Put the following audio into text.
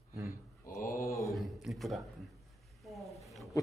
오. 이쁘다.